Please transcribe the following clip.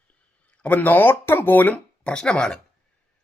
അപ്പം നോട്ടം പോലും പ്രശ്നമാണ്.